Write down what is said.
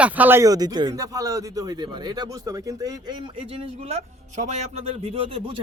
ফালাইও দিতে দুই তিনটা ফালাইও দিতে হইতে পারে, এটা বুঝতে হবে। কিন্তু এই এই এই জিনিসগুলা সবাই আপনাদের ভিডিওতে বুঝে।